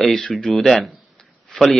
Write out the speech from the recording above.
Ay sujuudaan.